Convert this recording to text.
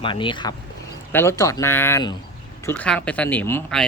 มาณนี้ครับ และรถจอดนานชุดข้างเป็นสนิมอะไร